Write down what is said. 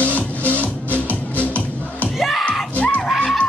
Yeah, Sharon!